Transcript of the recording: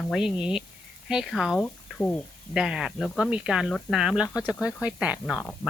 ไว้อย่างนี้ ให้เขาถูกแดดแล้วก็มีการรดน้ำแล้วเขาจะค่อยๆ แตกหน่อออกมา